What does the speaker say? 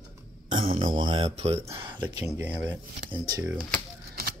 I don't know why I put the Kingambit into